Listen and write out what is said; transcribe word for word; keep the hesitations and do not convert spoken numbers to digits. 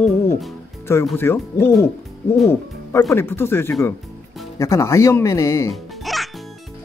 오, 자, 이거 보세요. 오, 오, 빨판이 붙었어요, 지금. 약간 아이언맨의.